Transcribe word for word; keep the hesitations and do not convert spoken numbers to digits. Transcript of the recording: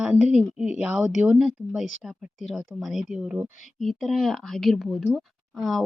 ಅಂದರೆ ನೀವು ಯಾವ ದೇವ್ರನ್ನ ತುಂಬ ಇಷ್ಟಪಡ್ತೀರೋ ಅಥವಾ ಮನೆ ದೇವರು ಈ ಥರ ಆಗಿರ್ಬೋದು.